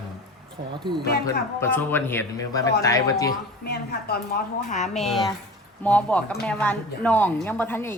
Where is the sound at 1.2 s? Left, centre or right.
Centre.